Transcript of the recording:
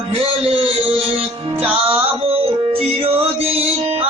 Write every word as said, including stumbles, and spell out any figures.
ঢেলে যাব চিরদিন।